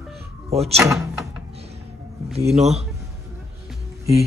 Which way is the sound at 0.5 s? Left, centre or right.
Right.